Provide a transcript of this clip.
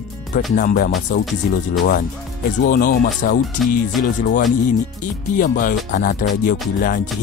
Plate number ya Masauti 001. As well know, Masauti 001 hii ni EP ambayo anatarajia kuilaunch.